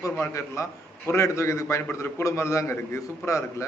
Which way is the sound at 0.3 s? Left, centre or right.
Left.